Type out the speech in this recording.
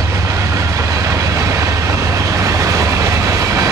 (no speech)